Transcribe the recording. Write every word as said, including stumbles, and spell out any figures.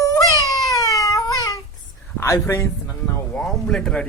Hi friends, ನನ್ನ omelette ready.